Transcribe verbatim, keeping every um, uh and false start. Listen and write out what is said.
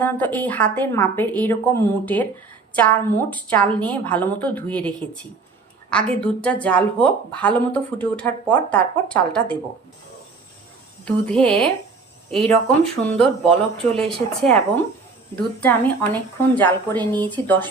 সাধারণত এই হাতের মাপের এইরকম মুটের চার মুঠ চাল নিয়ে ভালো মতো ধুয়ে রেখেছি। আগে দুধটা জাল হোক, ভালো মতো ফুটে ওঠার পর তারপর চালটা দেব। দুধে এই রকম সুন্দর বলক চলে এসেছে এবং দুধটা আমি অনেকক্ষণ জাল করে নিয়েছি, দশ।